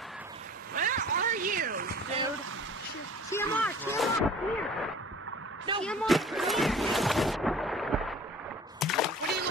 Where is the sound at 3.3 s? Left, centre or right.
Centre.